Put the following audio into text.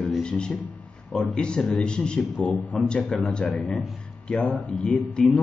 Relationship, और इस relationship को हम चेक करना चाह रहे हैं क्या ये तीनों।